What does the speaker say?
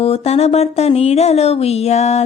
తన భర్త నీడలో ఉయ్యాలో.